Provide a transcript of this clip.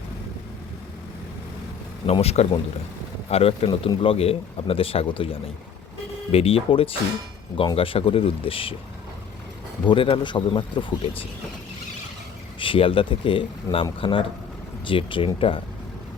নমস্কার বন্ধুরা, আরও একটা নতুন ব্লগে আপনাদের স্বাগত জানাই। বেরিয়ে পড়েছি গঙ্গাসাগরের উদ্দেশ্যে। ভোরের আলো সবেমাত্র ফুটেছে। শিয়ালদা থেকে নামখানার যে ট্রেনটা